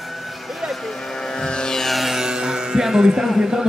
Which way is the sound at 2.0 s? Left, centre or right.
Centre.